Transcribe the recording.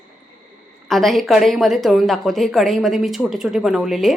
आता हे कढईमध्ये तळून दाखवते. हे कढईमध्ये मी छोटे छोटे बनवलेले.